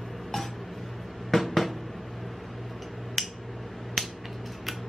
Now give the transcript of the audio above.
(no speech)